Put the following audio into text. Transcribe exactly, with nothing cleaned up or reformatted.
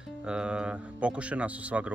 E, pokošena su sva grožđa.